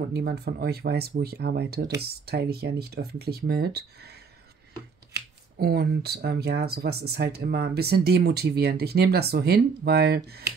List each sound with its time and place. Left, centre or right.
0.1 s speech: right
5.6 s speech: right